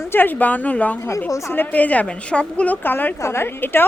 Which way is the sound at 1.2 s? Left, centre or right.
Left.